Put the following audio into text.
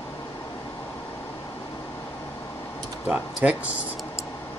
Dot text.